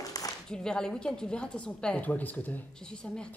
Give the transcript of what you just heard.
Tu le verras les week-ends, tu le verras, t'es son père. Et toi, qu'est-ce que t'es? Je suis sa mère.